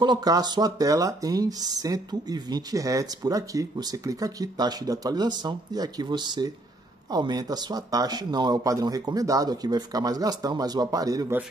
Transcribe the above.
Colocar a sua tela em 120 Hz por aqui. Você clica aqui, taxa de atualização, e aqui você aumenta a sua taxa. Não é o padrão recomendado, aqui vai ficar mais gastão, mas o aparelho vai